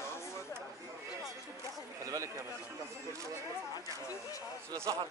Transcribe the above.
خلي بالك يا باشا. أستاذ سحر.